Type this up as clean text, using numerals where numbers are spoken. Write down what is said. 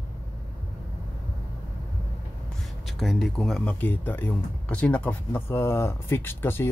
Tsaka hindi ko nga makita yung, kasi naka fixed kasi.